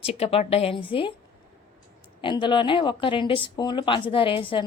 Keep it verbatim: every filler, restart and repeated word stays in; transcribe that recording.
చిక్కపడ్డాయి అనేసి. ఇందులోనే ఒక రెండు స్పూన్లు పంచదార వేసాను.